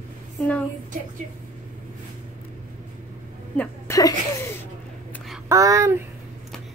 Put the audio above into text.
No. Texture. No.